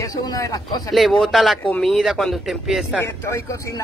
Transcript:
Eso es una de las cosas. Le bota la comida cuando usted empieza. Si estoy cocinando.